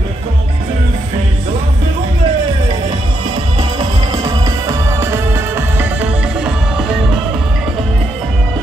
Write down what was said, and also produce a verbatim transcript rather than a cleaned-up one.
Op de fiets, de laatste ronde.